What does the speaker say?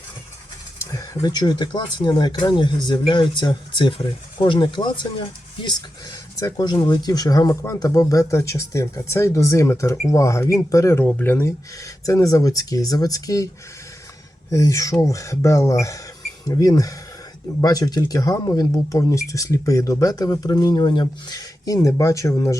Ви чуєте клацання, на екрані з'являються цифри. Кожне клацання, піск, це кожен влетівши гамма-квант або бета-частинка. Цей дозиметр, увага, він перероблений. Це не заводський. Заводський йшов Белла, він бачив тільки гамму, він був повністю сліпий до бета-випромінювання і не бачив, на